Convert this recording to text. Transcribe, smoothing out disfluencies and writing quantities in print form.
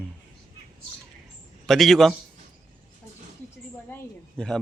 પતી ગયું કામ? ખીચડી બનાવી. હા.